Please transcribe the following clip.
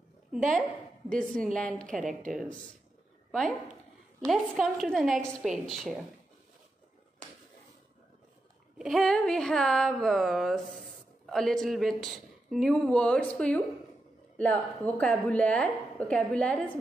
Then Disneyland characters. Fine. Let's come to the next page here. Here we have a little bit new words for you. La vocabulaire. Vocabulaire is